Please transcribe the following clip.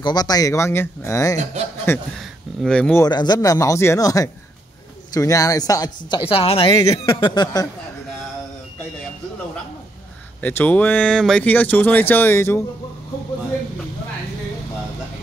Có bắt tay rồi các bác nhé. Đấy. Người mua đã rất là máu chiến rồi. Chủ nhà lại sợ chạy xa này chứ. Cây này em giữ lâu lắm. Để chú mấy khi các chú xuống đây chơi chú. Không có duyên thì nó lại như thế.